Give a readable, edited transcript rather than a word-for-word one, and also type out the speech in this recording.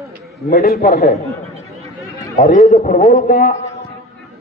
Middle पर है। और ये जो फुटबॉल का।